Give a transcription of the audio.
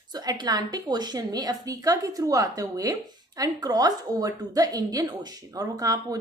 So Atlantic Ocean में Africa के through आते हुए and crossed over to the Indian Ocean, और वो कहाँ पहुंच